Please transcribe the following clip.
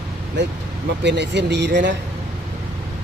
แล้วมาเป็นไอ้เส้นดีด้วยนะ